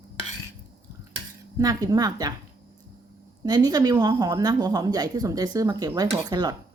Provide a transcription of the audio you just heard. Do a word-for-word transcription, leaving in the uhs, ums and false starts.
น่ากินมากจ้ะ ในนี้ก็มีหัวหอมนะ หัวหอมใหญ่ที่สมใจซื้อมาเก็บไว้หัวแครอท